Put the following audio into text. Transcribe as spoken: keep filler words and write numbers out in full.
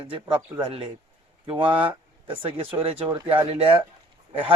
जे प्राप्त झालेले आहेत किंवा त्या सगळे सोयऱ्याच्या वरती आलेल्या.